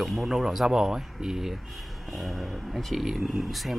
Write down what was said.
Màu nâu đỏ da bò ấy thì anh chị xem.